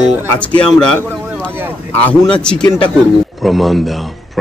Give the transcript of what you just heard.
আজকে আমরা আহুনা চিকেনটা করব। Promanda.